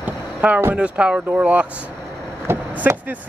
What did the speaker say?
Power windows, power door locks. 6-disc